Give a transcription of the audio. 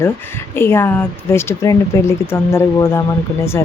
ఇక best friend పెళ్ళికి తొందరగా పోదాం అనుకునేసరికి.